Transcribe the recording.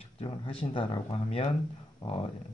측정을 하신다라고 하면